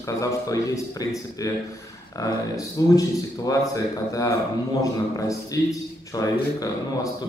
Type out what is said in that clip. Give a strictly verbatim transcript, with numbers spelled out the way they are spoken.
Сказал, что есть, в принципе, случаи, ситуации, когда можно простить человека, ну, оступившегося.